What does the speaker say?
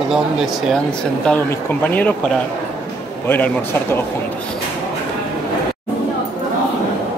Donde se han sentado mis compañeros para poder almorzar todos juntos.